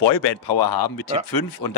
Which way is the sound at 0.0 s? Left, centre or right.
Left.